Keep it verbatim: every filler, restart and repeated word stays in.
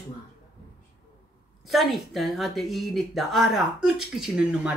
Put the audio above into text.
Sen iste hadi iyilikle ara. Üç kişinin numarası.